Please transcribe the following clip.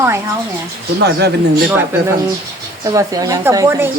อยเฮาแหม ตัวน้อยเป็นหนึ่งเลย น้อยเป็นหนึ่งแต่ว่าเสียหยัง มันก็บ่ได้